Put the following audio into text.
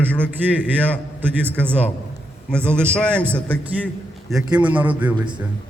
Роки, і я тоді сказав: ми залишаємося такі, якими народилися.